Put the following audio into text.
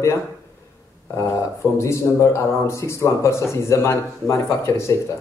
From this number, around 61% is the manufacturing sector.